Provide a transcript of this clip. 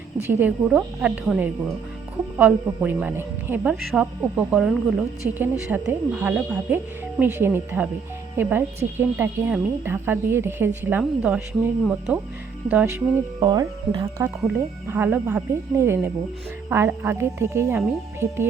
জিরে গুঁড়ো আর ধনের গুঁড়ো খুব অল্প পরিমাণে। এবার সব উপকরণগুলো চিকেনের সাথে ভালোভাবে মিশিয়ে নিতে হবে। এবার চিকেনটাকে আমি ঢাকা দিয়ে রেখেছিলাম 10 মিনিট মতো। 10 মিনিট পর ঢাকা খুলে ভালোভাবে নেড়ে নেব। আর আগে থেকেই আমি ফেটিয়ে